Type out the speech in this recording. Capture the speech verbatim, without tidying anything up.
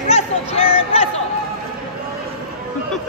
Wrestle, Jared, wrestle!